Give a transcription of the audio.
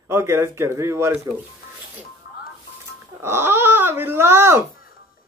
Okay, let's get it. 3, 1, let's go. Ah, I'm in love.